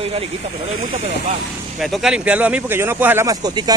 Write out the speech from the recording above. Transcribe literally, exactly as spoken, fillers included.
Una liguita, pero no hay mucha, pero papá. Me toca limpiarlo a mí porque yo no puedo dejar la mascotica.